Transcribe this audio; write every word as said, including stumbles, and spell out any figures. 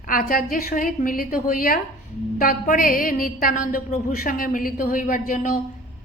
আচার্যের সহিত মিলিত হইয়া তৎপরে নিত্যানন্দ প্রভুর সঙ্গে মিলিত হইবার জন্য।